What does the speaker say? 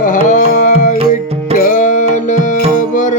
हा विठ्ठल.